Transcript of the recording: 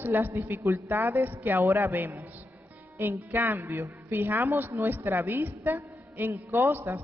Las dificultades que ahora vemos. En cambio, fijamos nuestra vista en cosas.